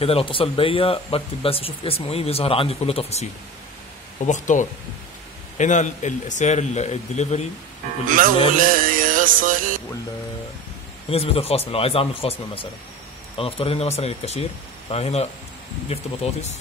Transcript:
كده لو اتصل بيا بكتب بس أشوف اسمه إيه، بيظهر عندي كل تفاصيله، وبختار هنا السعر الدليفري والاجمالي مولاي صل ونسبة الخصم لو عايز اعمل خصم مثلا. لو نفترض هنا مثلا الكاشير، فهنا ضفت بطاطس.